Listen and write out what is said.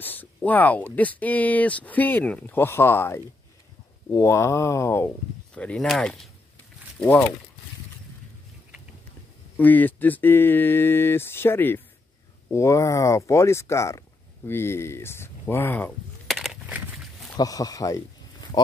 Wow, this is Finn. Hi. Wow, very nice. Wow. With this is Sheriff. Wow, police car. With wow. Hi.